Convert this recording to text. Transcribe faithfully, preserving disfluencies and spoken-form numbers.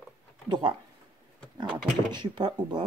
droit. Alors attendez, je suis pas au bas.